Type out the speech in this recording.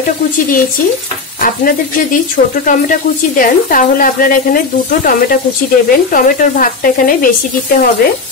Tomato কুচি দিয়েছি। আপনাদের যদি ছোট টমেটো কুচি দেন তাহলে আপনারা এখানে দুটো টমেটো কুচি দেবেন। টমেটোর ভাগটা এখানে বেশি দিতে হবে।